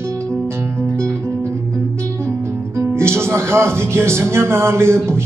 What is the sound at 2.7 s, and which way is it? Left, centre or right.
Speech, right.